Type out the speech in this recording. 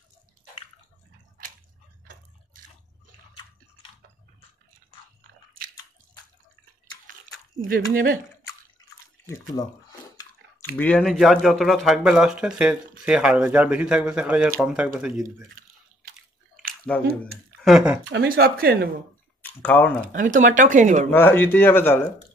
Gravy নেবে? একটু দাও। বিরিয়ানি যার যতটা থাকবে লাস্টে সে সে হারবে, যার বেশি থাকবে সে হারবে, যার কম থাকবে সে জিতবে। দাও, গ্রেভি দাও। আমি সব খেয়ে নেবো। খাও না। আমি তোমারটাও খেয়ে নিব। না, জিতে যাবে তাহলে।